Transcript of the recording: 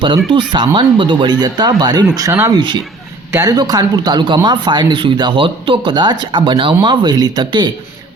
પરંતુ સામાન બધો બળી જતા ભારે નુકસાન આવ્યું છે. ત્યારે જો ખાનપુર તાલુકામાં ફાયરની સુવિધા હોત તો કદાચ આ બનાવમાં વહેલી તકે.